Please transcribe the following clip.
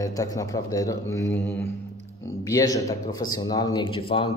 Tak naprawdę bierze tak profesjonalnie, gdzie w Anglii.